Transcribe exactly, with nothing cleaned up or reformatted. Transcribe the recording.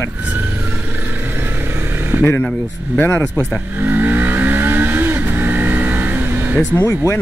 Miren, amigos, vean la respuesta. Es muy buena.